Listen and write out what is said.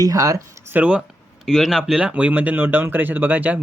सर्व योजना आपल्याला वहीमध्ये नोट डाऊन करायच्या आहेत बघा, ज्या.